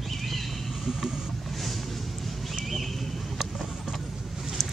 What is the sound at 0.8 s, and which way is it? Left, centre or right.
Vehicle, centre.